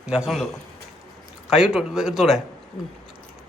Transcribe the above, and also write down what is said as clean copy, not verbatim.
രസമുണ്ട്. കൈ ഇട്ട് എടുത്തൂടെ?